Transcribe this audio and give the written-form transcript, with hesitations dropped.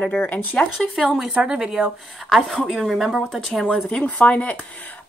Editor, and she actually filmed, we started a video. I don't even remember what the channel is. If you can find it,